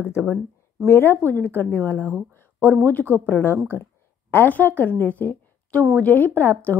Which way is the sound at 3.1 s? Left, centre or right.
Left.